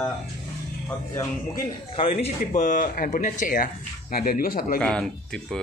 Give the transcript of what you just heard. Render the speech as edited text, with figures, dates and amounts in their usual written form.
Yang mungkin kalau ini sih tipe handphonenya C ya. Nah, dan juga satu lagi. Bukan tipe.